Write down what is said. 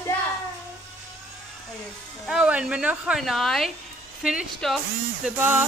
Oh, and Manohar and I finished off the bath.